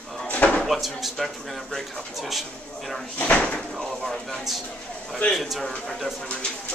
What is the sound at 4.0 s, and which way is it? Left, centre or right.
Speech, centre.